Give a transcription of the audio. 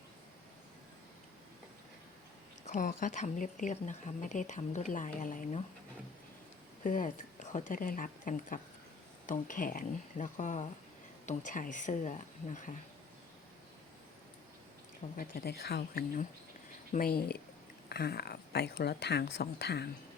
คอก็ทำเรียบๆนะคะ ไม่ได้ทำลวดลายอะไรเนาะ เพื่อเขาจะได้รับกันกับ ตรงแขนแล้วก็ตรงชายเสื้อนะคะ เขาก็จะได้เข้ากันเนาะ ไม่ ไปคนละทางสองทาง